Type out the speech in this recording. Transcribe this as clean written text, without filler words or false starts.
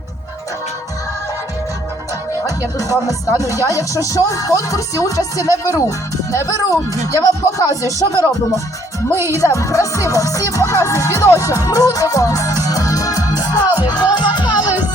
Так, я тут з вами стану. Я, якщо що, в конкурсі участі не беру. Не беру. Я вам показую, що ми робимо. Ми йдемо красиво, всі показуємо віночок, крутимо. Стали, помахали.